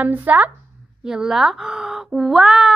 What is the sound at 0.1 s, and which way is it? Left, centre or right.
Speech, right.